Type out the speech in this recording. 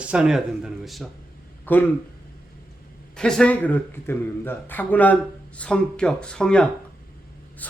발산해야 된다는 것이죠. 그건 태생이 그렇기 때문입니다. 타고난 성격, 성향,